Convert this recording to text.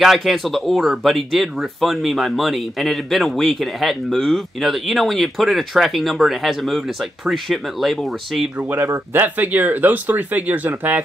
Guy canceled the order, but he did refund me my money, and it had been a week and it hadn't moved. You know when you put in a tracking number and it hasn't moved and it's like pre-shipment label received or whatever. That figure, those three figures in a pack.